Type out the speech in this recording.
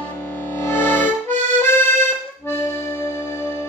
(no speech)